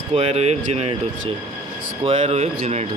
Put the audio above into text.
Square wave generate হচ্ছে, square wave generate.